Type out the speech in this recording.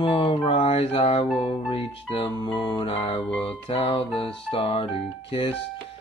Will rise, I will reach the moon, I will tell the star to kiss.